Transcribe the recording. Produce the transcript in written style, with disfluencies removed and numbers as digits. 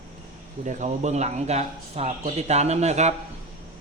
ผู้ใดเข้ามาเบื้องหลังก็ฝากกดติดตามนำนะครับ